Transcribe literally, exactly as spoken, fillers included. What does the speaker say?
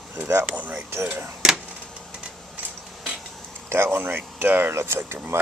That one right there. That one right there looks like there might.